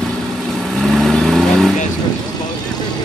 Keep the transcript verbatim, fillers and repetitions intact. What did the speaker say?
You guys heard.